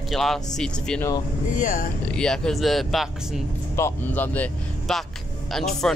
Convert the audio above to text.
Regular seats, if you know. Yeah. Yeah, because the backs and bottoms on the back and front.